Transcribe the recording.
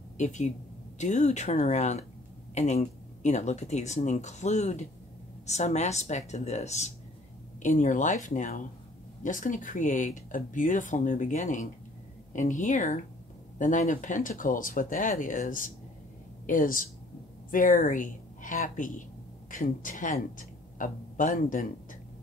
If you do turn around and then, you know, look at these and include some aspect of this in your life now, it's going to create a beautiful new beginning. And here, the Nine of Pentacles, what that is, is very happy, content, abundant.